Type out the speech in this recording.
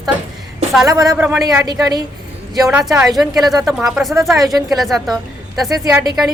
सालाबादाप्रमाणे या ठिकाणी जेवणाचं आयोजन केलं जातं, महाप्रसादाचं आयोजन केलं जातं. तसेच या ठिकाणी.